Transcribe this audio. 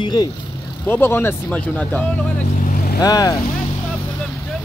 Bobwaka na nsima Jonathan.